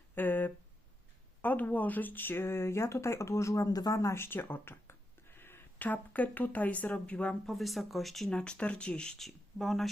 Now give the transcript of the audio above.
Odłożyć, ja tutaj odłożyłam 12 oczek. Czapkę tutaj zrobiłam po wysokości na 40, bo ona